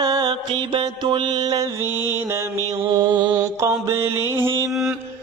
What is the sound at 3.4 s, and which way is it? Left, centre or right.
Mantra, right.